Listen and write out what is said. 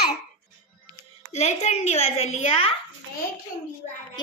लय थंडी वाजली या. लय थंडी.